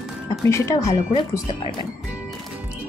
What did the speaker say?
আপনি সেটা ভালো করে বুঝতে পারবেন।